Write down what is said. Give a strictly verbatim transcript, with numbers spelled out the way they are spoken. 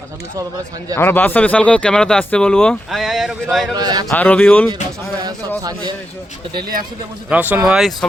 সব আমরা সানজে। আমরা বাদশা বিশালকে ক্যামেরাতে আসতে বলবো, আর রবিউল, ডেলি একসাথে বসে। রওশন ভাই। সবাই।